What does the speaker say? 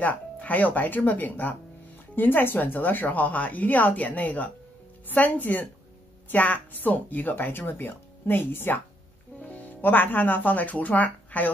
的，还有白芝麻饼的。您在选择的时候哈，一定要点那个3斤加送一个白芝麻饼那一项。我把它呢放在橱窗，还有。